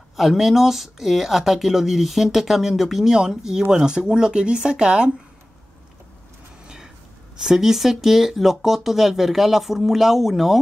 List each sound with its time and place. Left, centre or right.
0.1 s speech: centre
7.4 s speech: centre